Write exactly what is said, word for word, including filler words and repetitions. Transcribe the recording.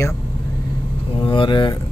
और।